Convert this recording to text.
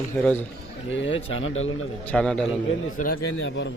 ఈరోజు? ఏ చాలా డల్ ఉండదు. చాలా డల్ ఉంది. సిరాకైంది వ్యాపారం.